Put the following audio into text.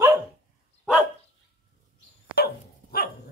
(no speech)